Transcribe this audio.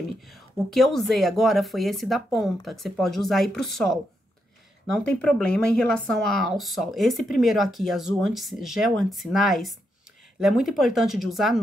O que eu usei agora foi esse da ponta, que você pode usar aí pro sol. Não tem problema em relação ao sol. Esse primeiro aqui, azul, gel antissinais, ele é muito importante de usar.